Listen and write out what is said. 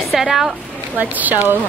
Set out, let's show.